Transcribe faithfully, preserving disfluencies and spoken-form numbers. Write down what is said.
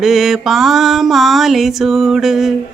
பாமாலை சூடு.